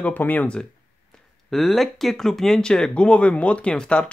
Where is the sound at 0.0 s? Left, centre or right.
Left.